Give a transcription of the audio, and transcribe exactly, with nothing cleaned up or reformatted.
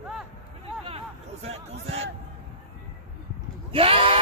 Go Zach, go Zach. Yeah!